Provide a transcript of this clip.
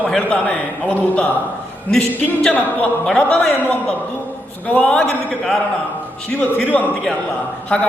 ಹೇಳ್ತಾನೆ ಅವಧೂತ, ನಿಷ್ಕಿಂಚನತ್ವ, ಬಡತನ ಎನ್ನುವಂಥದ್ದು ಸುಖವಾಗಿರಲಿಕ್ಕೆ ಕಾರಣ ಸಿರಿವಂತಿಕೆ ಅಲ್ಲ. ಹಾಗಾಗಿ.